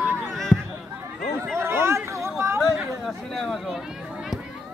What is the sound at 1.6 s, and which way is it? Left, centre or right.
Chatter, right.